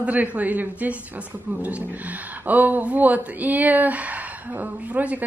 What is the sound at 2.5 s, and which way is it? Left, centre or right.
Speech, right.